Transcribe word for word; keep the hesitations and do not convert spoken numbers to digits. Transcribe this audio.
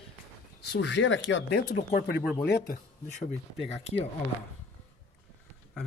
Sujeira aqui, ó, dentro do corpo de borboleta. Deixa eu ver, pegar aqui, ó, ó lá. Tá